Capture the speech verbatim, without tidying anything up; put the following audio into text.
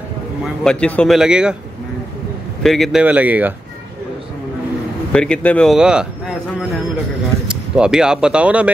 पच्चीस सौ में लगेगा? फिर कितने में लगेगा? फिर कितने में होगा? नहीं, ऐसा में नहीं मिलेगा। तो अभी आप बताओ ना। मैं।